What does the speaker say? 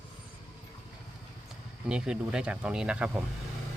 นี่คือดูได้จากตรงนี้นะครับผม